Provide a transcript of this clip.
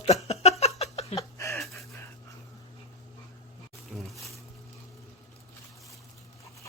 음.